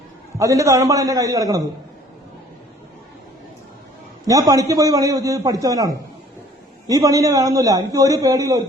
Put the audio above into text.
അതിന്റെ തഴമ്പാണ് എന്റെ കയ്യിൽ കിടക്കുന്നത്. ഞാൻ പണിക്ക് പോയി പണി പഠിച്ചവനാണ്. ഈ പണീനെ വേണമെന്നില്ല, എനിക്ക് ഒരു പേടിയില്ല.